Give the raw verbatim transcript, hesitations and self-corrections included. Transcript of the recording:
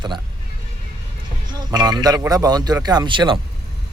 మనం అందరం కూడా భగవంతుడి యొక్క అంశలం.